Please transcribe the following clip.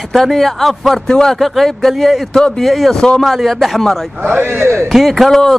64-tii waa ka qayb geliye Itoobiya iyo Soomaaliya dhex maray. Kii kaloo.